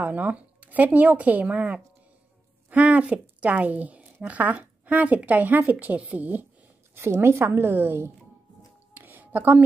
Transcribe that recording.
เนาะเซตนี้โอเคมาก50ใจนะคะ50ใจ50เฉดสี สีไม่ซ้ำเลย แล้วก็มี